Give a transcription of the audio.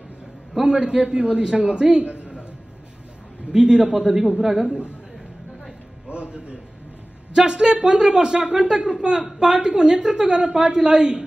Comrade KP ओलीसँग चाहिँ विधि र पद्धतिको कुरा गर्ने, जसले 15 वर्ष अकण्टक रूपमा पार्टीको नेतृत्व गरेर पार्टीलाई।